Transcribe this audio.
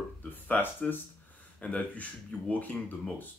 The fastest and that you should be walking the most.